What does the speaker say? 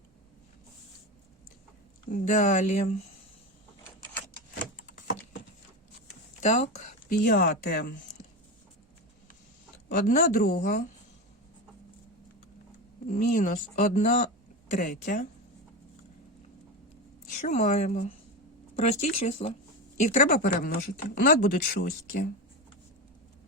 Далі. Так, п'яте. Одна друга мінус одна третя. Що маємо? Прості числа. Їх треба перемножити. У нас будуть шості.